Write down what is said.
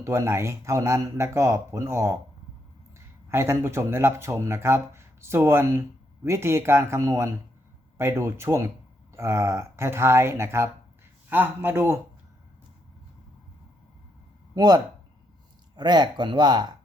ตัวไหนเท่านั้นแล้วก็ผลออก ให้ท่านผู้ชมได้รับชมนะครับ ส่วนวิธีการคำนวณ ไปดูช่วง ท้ายๆนะครับอ่ะมาดู งวด แรกก่อนว่า